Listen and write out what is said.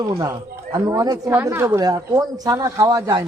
না, আমি অনেক তোমাদেরকে বলে, কোন ছানা খাওয়া যায় না?